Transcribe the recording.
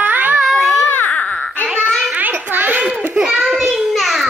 I'm counting now.